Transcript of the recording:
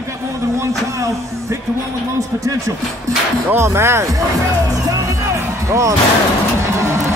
Got more than one child, pick the one with the most potential. Go on, man. Go on, man.